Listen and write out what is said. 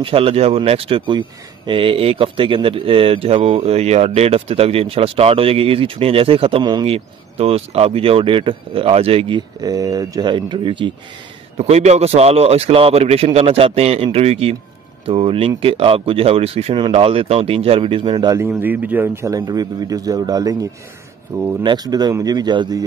इंशाल्लाह जो है वो नेक्स्ट कोई एक हफ्ते के अंदर जो है वो या 1.5 हफ्ते तक जो इंशाल्लाह स्टार्ट हो जाएगी। ईद की छुट्टियाँ जैसे ही ख़त्म होंगी तो आपकी जो है वो डेट आ जाएगी जो है इंटरव्यू की। तो कोई भी आपका सवाल हो, इसके अलावा आप प्रिपरेशन करना चाहते हैं इंटरव्यू की, तो लिंक आपको जो है वो डिस्क्रिप्शन में डाल देता हूँ। 3-4 वीडियोस मैंने डाली हैं, मज़ीद भी जो है इंशाल्लाह इंटरव्यू पे वीडियोस जो है वो डालेंगे। तो नेक्स्ट वीडियो तक मुझे भी इजाज़त दीजिए।